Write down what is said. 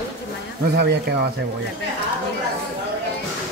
No sabía que llevaba cebolla.